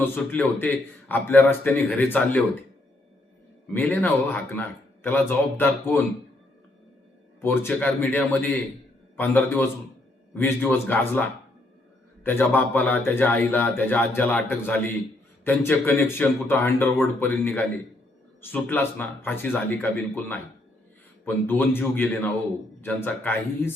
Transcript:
सुटले होते, आपल्या रस्त्याने घरी चालले होते, मेले ना हो हाकनाक. त्याला जबाबदार कोण? पोर्चेकार मीडियामध्ये 15 दिवस, 20 दिवस गाजला. त्याच्या बापाला, त्याच्या आईला, त्याच्या आज्याला अटक झाली. त्यांचे कनेक्शन कुठं अंडरवर्ल्ड पर्यंत निघाले. सुटलाच ना? फाशी झाली का? बिलकुल नाही. पण दोन जीव गेले ना हो, ज्यांचा काहीही.